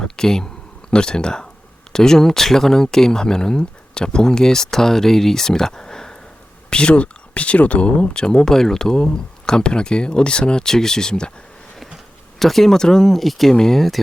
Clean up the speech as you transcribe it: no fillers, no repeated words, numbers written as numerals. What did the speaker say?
게임 놀이터입니다. 자, 요즘 잘 나가는 게임 하면은 자, 본계 스타레일이 있습니다. PC로도 자, 모바일로도 간편하게 어디서나 즐길 수 있습니다. 자, 게이머들은 이 게임에 대해